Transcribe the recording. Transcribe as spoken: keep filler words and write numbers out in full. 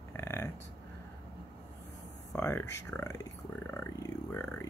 At Firestrike. Where are you? Where are you?